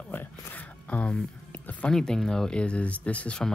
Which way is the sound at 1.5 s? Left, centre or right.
Centre.